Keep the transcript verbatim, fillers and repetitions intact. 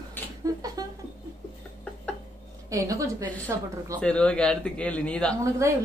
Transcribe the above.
இன்னும் கொஞ்சம் பெருசா போட்டிருக்கலாம். சரி ஓகே, அடுத்து கேளு நீதான். உனக்கு தான்.